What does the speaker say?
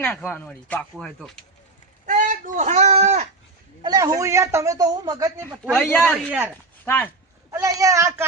નાખવાનું વળી પાકું હોય તો. એ ડોહા, એટલે હું યાર, તમે તો હું મગજની પથારી ઓય યાર. યાર. તાન. એટલે યાર આ.